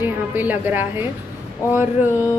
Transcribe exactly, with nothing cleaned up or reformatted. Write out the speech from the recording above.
यहाँ पे लग रहा है। और।